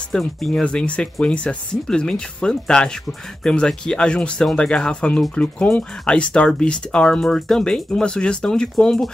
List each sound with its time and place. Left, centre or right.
0.1 s speech: centre